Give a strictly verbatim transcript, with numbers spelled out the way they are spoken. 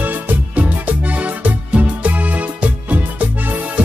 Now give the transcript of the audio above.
(no speech)